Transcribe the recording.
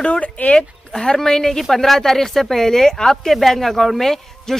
एक हर महीने की 15 तारीख से पहले आपके बैंक अकाउंट में जो।